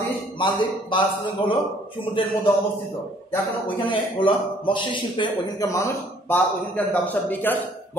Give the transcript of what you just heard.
মালদ্বীপ বা শ্রীলঙ্কা হলো সমুদ্রের মধ্যে অবস্থিত, যার কারণে ওইখানে হলো মৎস্য শিল্পে ওইখানকার মানুষ বা ওইখানকার ব্যবসার বিকাশ।